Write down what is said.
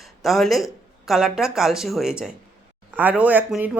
তাহলে কালারটা কালসে হয়ে যায়। আরও 1 মিনিট।